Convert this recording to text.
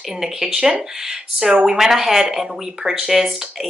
in the kitchen. So we went ahead and we purchased a